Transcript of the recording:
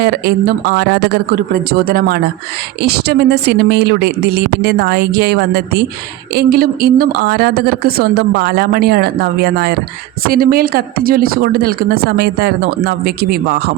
എന്നും ആരാധകർക്കൊരു പ്രചോദനമാണ്. ഇഷ്ടമെന്ന സിനിമയിലൂടെ ദിലീപിന്റെ നായികയായി വന്നെത്തി എങ്കിലും ഇന്നും ആരാധകർക്ക് സ്വന്തം ബാലാമണിയാണ് നവ്യ നായർ. സിനിമയിൽ കത്തിജ്വലിച്ചുകൊണ്ട് നിൽക്കുന്ന സമയത്തായിരുന്നു നവ്യയ്ക്ക് വിവാഹം.